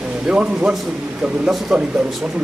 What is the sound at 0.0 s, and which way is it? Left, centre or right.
A man's voice, centre.